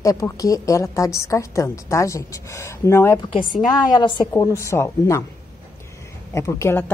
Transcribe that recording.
É porque ela tá descartando, tá, gente? Não é porque assim, ah, ela secou no sol. Não. É porque ela tá.